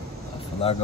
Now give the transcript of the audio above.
Vandaag.